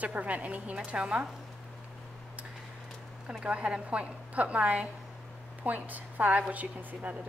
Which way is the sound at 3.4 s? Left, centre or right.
Right.